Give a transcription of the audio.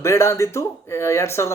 ಬೇಡ ಅಂದಿತ್ತು. 2000.